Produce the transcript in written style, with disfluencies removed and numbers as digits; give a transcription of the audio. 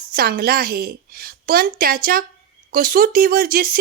चांगला आहे, पण त्याच्या कसोटीवर जे.